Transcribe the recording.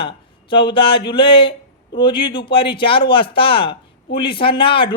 14 जुलै रोजी दुपारी 4 वाजता पोलिसांना आढळून.